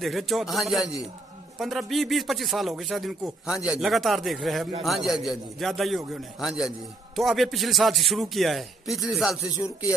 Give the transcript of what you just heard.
देख रहे हैं। हाँ जी, हाँ जी। 15, 20, 25 साल हो गए शायद इनको। हाँ जी, हाँ जी। लगातार देख रहे हैं। हाँ जी, हाँ जी, हाँ जी। ज्यादा ही हो गए उन्हें। हाँ जी, हाँ जी। तो अब ये पिछले साल से शुरू किया है? पिछले साल से शुरू किया।